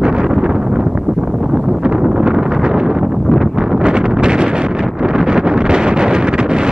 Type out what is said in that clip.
(no speech)